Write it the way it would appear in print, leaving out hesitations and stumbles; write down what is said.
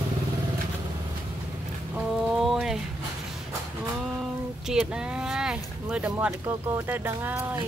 អូយជាតិណាមើលតែមាត់កូកូទៅដឹងហើយ។